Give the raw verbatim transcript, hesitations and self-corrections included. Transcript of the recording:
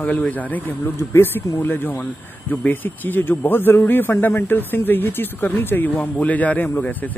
पागल हुए जा रहे हैं कि हम लोग जो बेसिक मूल है, जो हम जो बेसिक चीज़ है, जो बहुत ज़रूरी है, फंडामेंटल थिंग्स है, ये चीज़ तो करनी चाहिए, वो हम भूले जा रहे हैं। हम लोग ऐसे ऐसे।